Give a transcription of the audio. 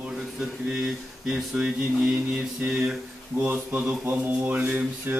Божиих церквей и соединении всех Господу помолимся.